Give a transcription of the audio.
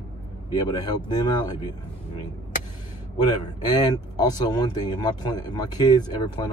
Be able to help them out. I mean, whatever. And also one thing, if my kids ever plan